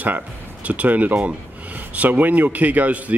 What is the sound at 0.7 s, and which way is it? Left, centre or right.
Speech, right.